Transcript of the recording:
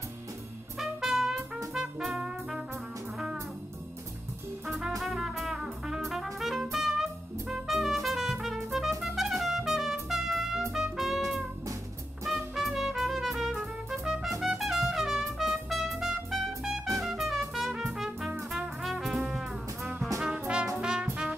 (no speech)